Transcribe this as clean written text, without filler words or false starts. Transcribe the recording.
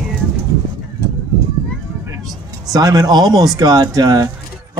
Simon almost got.